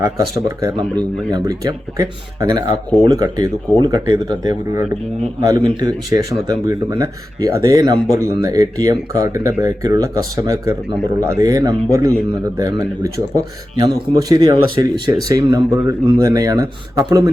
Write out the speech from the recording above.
ആ customer care നമ്പറിൽ നിന്ന് ഞാൻ വിളിക്കാം. ഓക്കെ, അങ്ങനെ ആ കോള് കട്ട് ചെയ്തു. കോള് കട്ട് ചെയ്തിട്ട് അദ്ദേഹം ഒരു 2, 3, 4 മിനിറ്റ് ശേഷം അദ്ദേഹം വീണ്ടും തന്നെ ഈ അതേ നമ്പറിൽ നിന്ന്, ATM കാർഡിന്റെ ബാക്കിലുള്ള കസ്റ്റമർ കെയർ നമ്പറുള്ള അതേ നമ്പറിൽ നിന്ന് അദ്ദേഹം എന്നെ വിളിച്ചു. അപ്പോൾ ഞാൻ നോക്കുമ്പോൾ ശരിയാണല്ലോ, ശരി, സെയിം നമ്പറിൽ നിന്ന് തന്നെയാണ്. അപ്പോഴും.